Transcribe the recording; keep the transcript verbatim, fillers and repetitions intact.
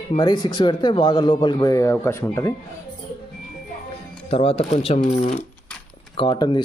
మరీ సిక్స్ పెడితే బాగా లోపలికి పోయే అవకాశం ఉంటుంది. తర్వాత కొంచెం కాటన్.